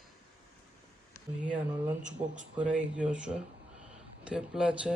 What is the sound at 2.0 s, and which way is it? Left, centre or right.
Speech, right.